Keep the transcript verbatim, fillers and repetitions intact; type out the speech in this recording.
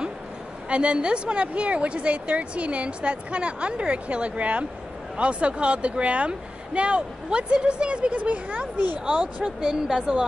And then this one up here, which is a thirteen inch, that's kinda under a kilogram, also called the gram. Now, what's interesting is because we have the ultra thin bezel.